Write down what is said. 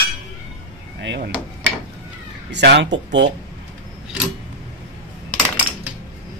Ayun. Isang pukpok.